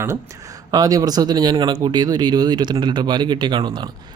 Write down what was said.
ആദ്യ പ്രസവത്തിൽ ഞാൻ കണക്കൂട്ടിയത് ഒരു 20-22 ലിറ്റർ പാല് കിട്ടിയ കാണുമെന്നാണ്.